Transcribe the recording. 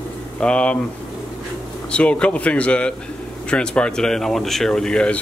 So a couple things that transpired today and I wanted to share with you guys.